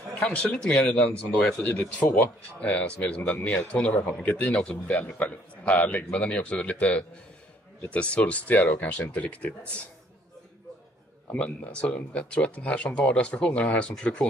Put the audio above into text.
Kanske lite mer i den som då heter ID2, som är liksom den nedtonade versionen. GTI är också väldigt, väldigt härlig, men den är också lite svulstigare och kanske inte riktigt. Ja, men alltså, jag tror att den här som vardagsversionen och den här som.